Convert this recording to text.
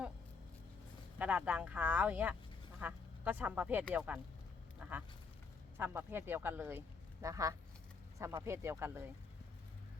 กระดาษด่างขาวอย่างเงี้ยนะคะ ก็ชำประเภทเดียวกัน นะคะ ชำประเภทเดียวกันเลยนะคะ ชำประเภทเดียวกันเลย